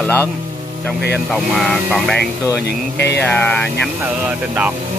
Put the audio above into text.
Lớn, trong khi anh Tùng còn đang cưa những cái nhánh ở trên đọt.